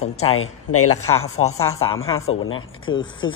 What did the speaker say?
สนใจในราคา Forza 350 นะคือ